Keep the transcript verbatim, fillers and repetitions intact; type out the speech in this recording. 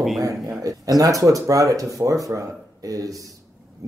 Oh man, yeah. And that's what's brought it to forefront is.